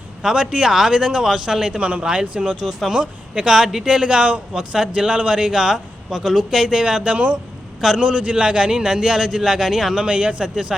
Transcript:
కాబట్టి ఆ విధంగా వర్షాలను అయితే మనం రాయలసీమలో చూస్తాము. ఇక డీటెయిల్గా ఒకసారి జిల్లాల వారీగా ఒక లుక్ అయితే వేద్దాము. కర్నూలు జిల్లా కానీ, నంద్యాల జిల్లా కానీ, అన్నమయ్య, సత్యసాయి.